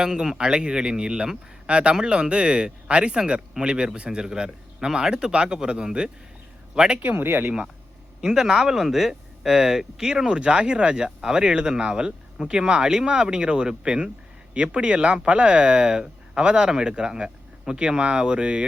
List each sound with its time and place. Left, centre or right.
0.0 s speech: centre
7.0 s speech: right
8.2 s speech: centre